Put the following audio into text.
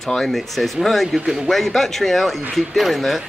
Time it says, right, you're going to wear your battery out, you keep doing that.